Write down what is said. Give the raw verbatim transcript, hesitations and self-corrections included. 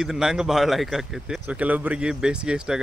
ಇದು ನಂಗೆ ಭಾಳ ಲೈಕ್ ಆಕೈತಿ. ಸೊ ಕೆಲವೊಬ್ಬರಿಗೆ ಬೇಸಿಗೆ ಇಷ್ಟ.